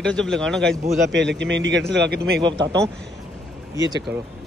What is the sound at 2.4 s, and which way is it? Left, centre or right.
Speech, centre.